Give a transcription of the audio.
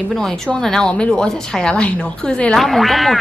ไปหน่อยช่วงนั้นนะไม่รู้ว่าจะใช้อะไรเนาะคือเซรั่มมันก็หมด